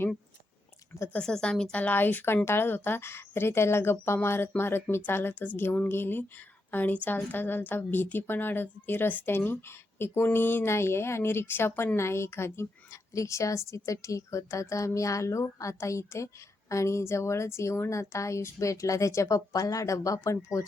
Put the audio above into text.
तर तसंच आम्ही चाललो. आयुष कंटाळत होता तरी त्याला गप्पा मारत मारत मी चालतच घेऊन गेली. आणि चालता चालता भीती पण वाटत होती रस्त्यानी की कोणीही नाही आहे आणि रिक्षा पण नाही एखादी. रिक्षा असती तर ठीक होता. तर आम्ही आलो आता इथे आणि जवळच येऊन आता आयुष भेटला त्याच्या पप्पाला, डब्बा पण पोच.